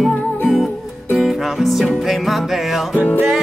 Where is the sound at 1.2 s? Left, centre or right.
Centre.